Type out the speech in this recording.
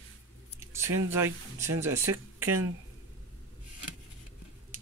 洗剤、石鹸。